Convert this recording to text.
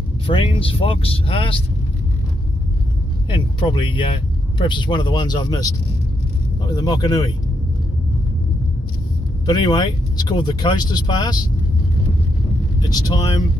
Friends, Fox, Haast, and probably perhaps it's one of the ones I've missed, like the Mokonui. But anyway, it's called the Coasters Pass. It's time.